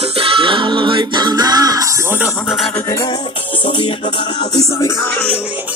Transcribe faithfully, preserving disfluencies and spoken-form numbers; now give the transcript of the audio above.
යමල වයි පදුනා හොඳ හොඳ වැඩ දෙන සමියට බර අතිසවිකාරයෝ.